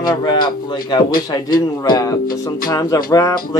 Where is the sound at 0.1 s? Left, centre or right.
Centre.